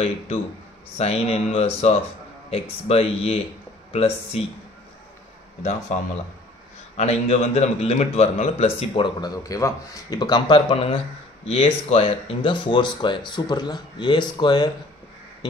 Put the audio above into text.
By 2 sin inverse of x by a plus c, இதான் formula. ஆனால் இங்கே வந்து நமக்கு லிமிட் வரனால ப்ளஸ் சி போடக்கூடாது, ஓகேவா? இப்போ கம்பேர் பண்ணுங்கள். ஏ ஸ்கொயர், இங்கே ஃபோர் ஸ்கொயர், சூப்பர்ல. ஏ ஸ்கொயர்.